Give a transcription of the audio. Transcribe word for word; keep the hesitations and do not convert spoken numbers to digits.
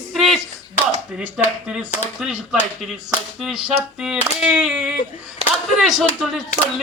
ত্রিশ, বত্রিশ, তেত্রিশ, চৌত্রিশ, পঁয়ত্রিশ, ছত্রিশ, সাতত্রিশ, আটত্রিশ, উনচল্লিশ, চল্লিশ।